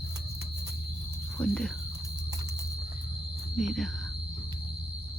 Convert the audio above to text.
ພຸ້นเด้อ นี่เด้อค่ะ